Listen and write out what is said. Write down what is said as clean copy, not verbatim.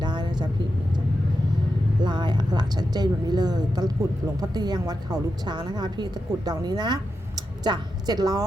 ได้นะจ๊ะพี่จ้ะ ลายอักขระชัดเจนแบบนี้เลย ตะกรุดหลวงพ่อเตียงวัดเขาลูกช้างนะคะ พี่ตะกรุดดอกนี้นะ จ้ะ700